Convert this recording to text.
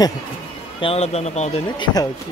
त्यहाँबाट जान पाउँदैन क्या हो कि।